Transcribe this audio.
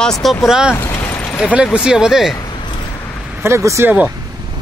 Bus stop para ephale gusi jabo de. Ephale gusi jabo.